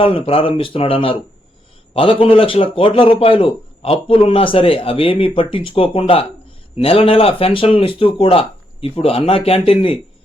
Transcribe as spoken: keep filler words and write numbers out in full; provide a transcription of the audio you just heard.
ప్రారంభిస్తున్నాడన్నారు. పదకొండు లక్షల కోట్ల రూపాయలు అప్పులున్నా సరే అవేమీ పట్టించుకోకుండా నెల నెల పెన్షన్లు ఇస్తూ కూడా ఇప్పుడు అన్నా క్యాంటీన్ని.